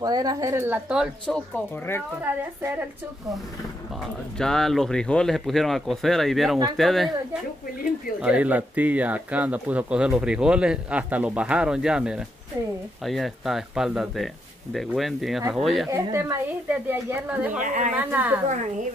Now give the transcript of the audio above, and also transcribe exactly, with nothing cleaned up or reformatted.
Poder hacer el atol chuco. Correcto. Hora de hacer el chuco. Ah, ya los frijoles se pusieron a cocer, ahí vieron ustedes. Ahí la tía Canda puso a cocer los frijoles, hasta los bajaron ya, miren. Sí. Ahí está a espaldas de, de Wendy en esa joya. Este maíz desde ayer lo dejó mi hermana.